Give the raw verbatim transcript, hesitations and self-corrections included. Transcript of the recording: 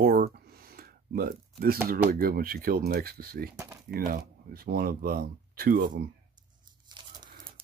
Horror. But this is a really good one. She Killed in Ecstasy. You know, it's one of um, two of them.